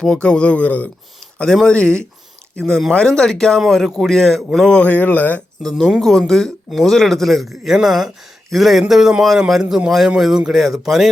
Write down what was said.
போக்க உதவுகிறது. அதே மாதிரி இந்த மருந்து அடிக்காமல் வரக்கூடிய உணவு வகைகளில் இந்த நொங்கு வந்து முதலிடத்தில் இருக்குது. ஏன்னா இதில் எந்த விதமான மருந்து மாயமும் எதுவும் கிடையாது. பனை.